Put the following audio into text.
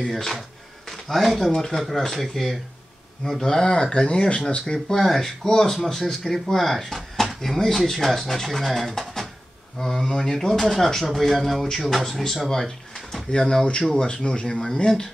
Интересно. А это вот как раз таки, ну да, конечно, скрипач, космос и скрипач. И мы сейчас начинаем, но не только так, чтобы я научил вас рисовать, я научу вас в нужный момент.